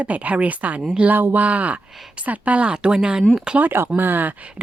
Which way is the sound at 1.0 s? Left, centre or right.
Right.